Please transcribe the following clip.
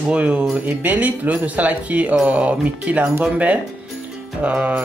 Oyo ebeli lelo tosalaki mikila ngombe.